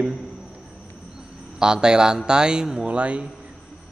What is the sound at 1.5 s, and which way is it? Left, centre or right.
Speech, centre.